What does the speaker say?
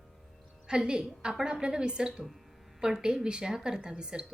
हल्ली आपण आपल्याला विसरतो, पण ते विषयाकरता विसरतो.